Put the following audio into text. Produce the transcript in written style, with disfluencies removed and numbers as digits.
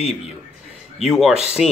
You. You are seen.